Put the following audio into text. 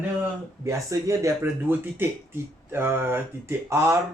Biasanya daripada dua titik, titik R.